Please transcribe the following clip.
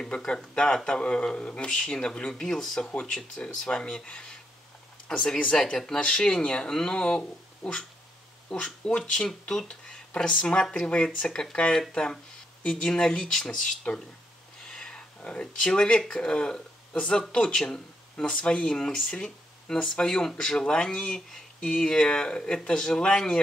Когда мужчина влюбился, хочет с вами завязать отношения, но уж очень тут просматривается какая-то единоличность, что ли. Человек заточен на своей мысли, на своем желании, и это желание.